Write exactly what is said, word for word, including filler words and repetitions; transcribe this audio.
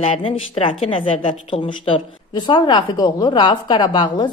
İştirakı nəzərdə tutulmuşdur. Vüsal Rafiqoğlu, Rauf Qarabağlı.